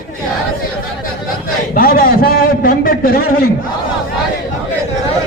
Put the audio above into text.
பாபா சாஹேப் அம்பேத்கர் அவர்களின்.